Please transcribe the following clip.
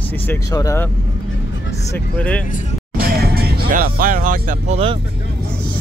C6 showed up. Sick with it. Got a Firehawk that pulled up.